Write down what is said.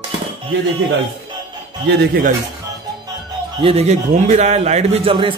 ये देखिए गाइस, ये देखिए गाइस, ये देखिए घूम भी रहा है, लाइट भी चल रही है।